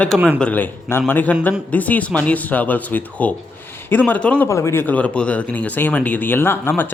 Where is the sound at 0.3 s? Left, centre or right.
Centre.